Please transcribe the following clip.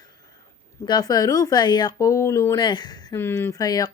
கஃபரு ஃபயகூலூன.